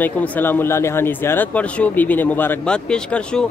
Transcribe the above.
અલૈકુમ સલામુલ્લાહ અલૈહાની ઝિયારત પડશું, બીબીને મુબારકબાદ પેશ કરશું.